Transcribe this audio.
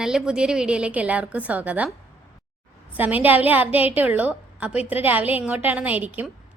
നല്ല പുതിയൊരു വീഡിയോയിലേക്ക് എല്ലാവർക്കും സ്വാഗതം. സമയം രാവിലെ 6:30 ആയിട്ടേ ഉള്ളൂ. അപ്പോൾ ഇത്ര രാവിലെ എങ്ങോട്ടാണെന്നായിരിക്കും.